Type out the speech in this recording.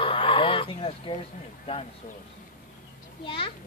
The only thing that scares me is dinosaurs. Yeah?